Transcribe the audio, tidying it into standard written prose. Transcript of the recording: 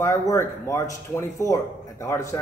Firework, March 24th at the Heart of San.